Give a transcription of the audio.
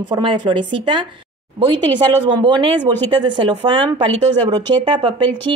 En forma de florecita. Voy a utilizar los bombones, bolsitas de celofán, palitos de brocheta, papel chino.